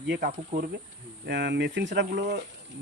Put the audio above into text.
গিয়ে কাকু করবে। মেশিন সেটআপগুলো।